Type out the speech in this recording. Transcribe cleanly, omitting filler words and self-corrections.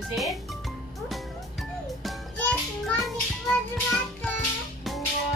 Is it? Yes, Mommy, for the water.